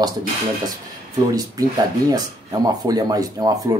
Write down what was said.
Gosta de plantas, flores pintadinhas, é uma folha mais, é uma flor.